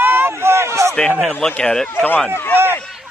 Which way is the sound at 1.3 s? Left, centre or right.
Centre.